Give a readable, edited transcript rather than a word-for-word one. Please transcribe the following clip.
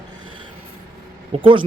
У кожного